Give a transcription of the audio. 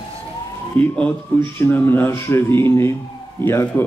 I odpuść nam nasze winy, jako